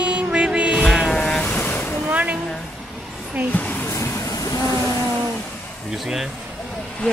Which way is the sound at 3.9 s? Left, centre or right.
Left.